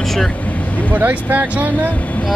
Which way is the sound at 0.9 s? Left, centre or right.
Right.